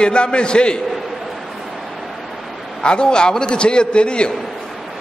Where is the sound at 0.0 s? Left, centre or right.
Left.